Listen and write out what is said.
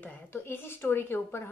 है। तो इसी स्टोरी के ऊपर।